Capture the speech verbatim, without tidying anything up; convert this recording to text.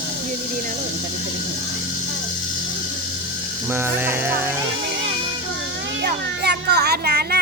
ยืนดีๆนะลูก มาแล้ว อยากอยากเกาะอันนั้น.